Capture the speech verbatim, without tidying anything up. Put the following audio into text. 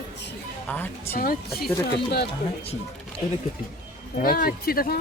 ആച്ചി അത്തരക്കെട്ടി, ആച്ചി അത്തരക്കെട്ടി. ആച്ചിയുടെ.